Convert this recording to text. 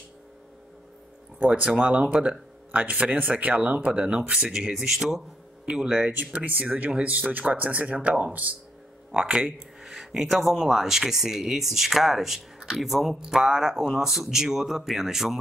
Pode ser uma lâmpada. A diferença é que a lâmpada não precisa de resistor e o LED precisa de um resistor de 470 ohms. Ok? Então vamos lá, esquecer esses caras e vamos para o nosso diodo apenas. Vamos